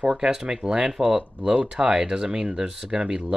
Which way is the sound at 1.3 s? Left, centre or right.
Right.